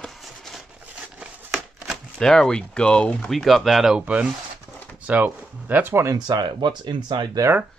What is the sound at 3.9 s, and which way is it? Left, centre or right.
Speech, centre.